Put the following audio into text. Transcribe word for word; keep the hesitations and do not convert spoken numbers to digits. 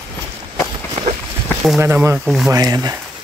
Bunga na mga kababayan.